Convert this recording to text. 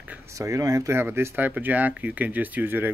So you don't have to have this type of jack. You can just use your